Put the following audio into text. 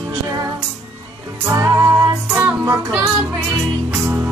Flies from Montgomery.